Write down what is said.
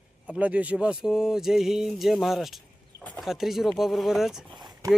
आपला दिवस शुभ असो. जय हिंद, जय महाराष्ट्र. खात्रीची रोपाबरोबरच.